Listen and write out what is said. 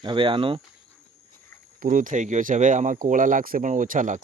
હવે આનું પૂરું થઈ ગયું છે. હવે આમાં કોળા લાગશે પણ ઓછા લાગશે.